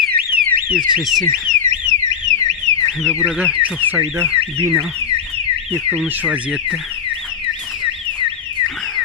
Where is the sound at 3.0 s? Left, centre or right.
Centre.